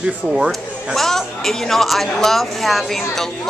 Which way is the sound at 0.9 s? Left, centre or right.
Centre.